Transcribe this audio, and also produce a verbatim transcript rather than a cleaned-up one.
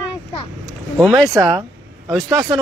حمیسا۔ او استاسن۔